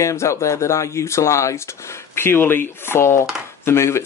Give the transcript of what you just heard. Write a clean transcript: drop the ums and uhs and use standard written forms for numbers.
Games out there that I utilised purely for the MOVEit